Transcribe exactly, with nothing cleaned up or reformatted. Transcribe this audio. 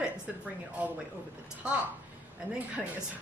Instead of bringing it all the way over the top and then cutting it.